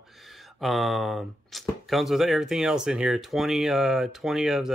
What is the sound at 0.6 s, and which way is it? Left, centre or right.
Speech, centre.